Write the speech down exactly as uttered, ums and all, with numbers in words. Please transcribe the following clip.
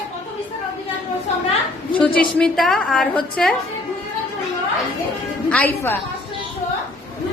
সুচিস্মিতা আর হচ্ছে আইফা।